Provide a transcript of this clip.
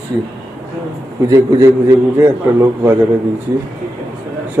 খুঁজে খুঁজে খুঁজে খুঁজে একটা লোক বাজারে দিয়েছি।